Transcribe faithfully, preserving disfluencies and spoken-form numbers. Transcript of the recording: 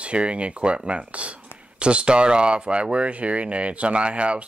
Hearing equipment. To start off, I wear hearing aids and I have